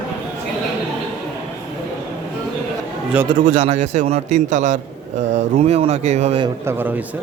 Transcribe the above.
যতটুকু জানা গেছে ওনার তিনতলার রুমে ওনাকে এভাবে হত্যা করা হয়েছে।